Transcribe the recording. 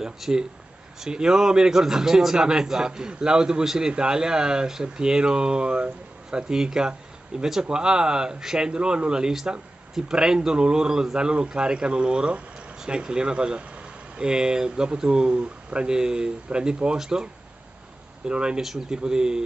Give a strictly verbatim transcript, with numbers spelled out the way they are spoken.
Sì. Sì. Io mi ricordavo Ben sinceramente organizzati. L'autobus in Italia è pieno, fatica. Invece qua scendono, hanno una lista, ti prendono loro lo zaino, lo caricano loro, Sì. e anche lì è una cosa. E dopo tu prendi, prendi posto e non hai nessun tipo di